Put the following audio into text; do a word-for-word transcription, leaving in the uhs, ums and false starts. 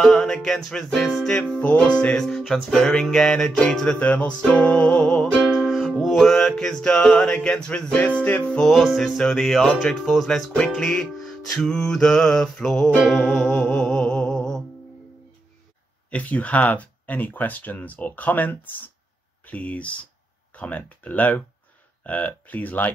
Against resistive forces, transferring energy to the thermal store. Work is done against resistive forces, so the object falls less quickly to the floor. If you have any questions or comments, please comment below. Uh, please like.